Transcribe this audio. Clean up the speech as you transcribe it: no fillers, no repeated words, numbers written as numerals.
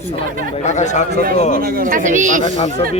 টাকা 710। 720। টাকা 720।